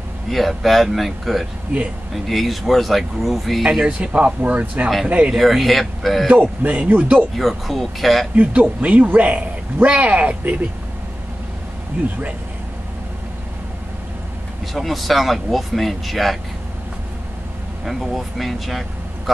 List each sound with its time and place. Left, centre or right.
0.3 s speech: centre
3.7 s speech: centre
5.3 s speech: centre
6.2 s a man's voice: centre
7.3 s speech: centre
8.4 s speech: right
14.7 s speech: centre
17.8 s speech: centre